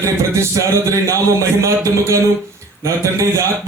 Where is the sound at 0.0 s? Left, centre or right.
Right.